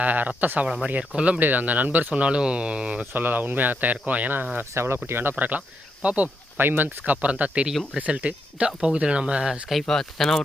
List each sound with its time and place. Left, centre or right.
0.0 s speech: right
3.1 s speech: right
4.7 s speech: right
5.4 s speech: right
6.6 s speech: right
7.0 s speech: right
9.8 s speech: centre